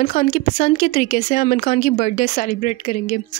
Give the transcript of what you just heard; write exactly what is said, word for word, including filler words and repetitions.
खान की पसंद के तरीके से अमन खान की बर्थडे सेलिब्रेट करेंगे।